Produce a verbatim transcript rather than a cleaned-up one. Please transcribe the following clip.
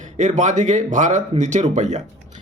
এর বাঁদিকে ভারত, নিচে রুপাইয়া।